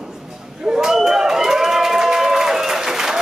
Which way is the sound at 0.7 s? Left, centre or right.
Centre.